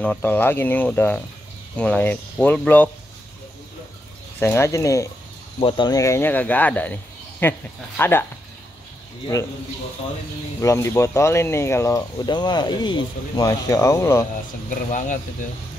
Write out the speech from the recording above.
Notol lagi nih, udah mulai full block. Sayang aja nih botolnya kayaknya kagak ada nih. Ada? Iya, belum dibotolin ini. Belum dibotolin nih, kalau udah mah ih, masya Allah. Ya, seger banget itu.